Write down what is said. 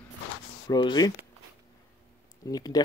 Rosie. And you can definitely